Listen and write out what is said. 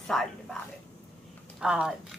Excited about it.